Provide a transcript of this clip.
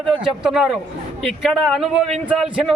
చెప్తున్నారు. ఇక్కడ అనుభవించాల్సిన.